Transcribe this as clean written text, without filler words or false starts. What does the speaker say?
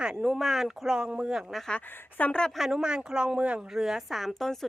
หนุมานคลองเมืองนะคะสำหรับหนุมานคลองเมืองเหลือ 3 ต้นสุด